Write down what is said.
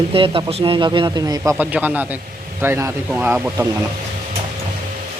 Tapos ngayon gagawin natin ay papadyakan natin. Try natin kung aabot ang ano.